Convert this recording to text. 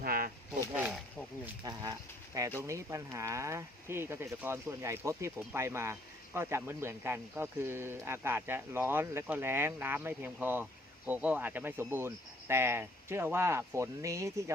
61 61 นะฮะแต่ตรงนี้ปัญหาที่เกษตรกรส่วนใหญ่พบที่ผมไปมา ก็จะเหมือนกันก็คืออากาศจะร้อนและก็แล้งน้ำไม่เพียงพอโกโก้อาจจะไม่สมบูรณ์ แต่เชื่อว่าฝนนี้ที่จะ